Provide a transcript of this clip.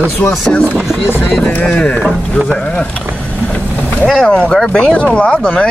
É um acesso difícil aí, né, José? É um lugar bem isolado, né?